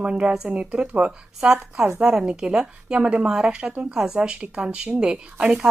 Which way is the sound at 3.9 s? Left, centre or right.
Centre.